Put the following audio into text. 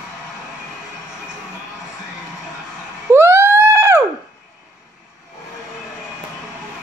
Woo!